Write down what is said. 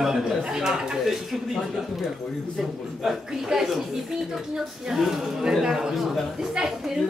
繰り返しリピート機能付きなんです。で、最後フェル。